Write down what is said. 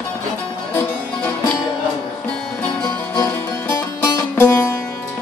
(no speech)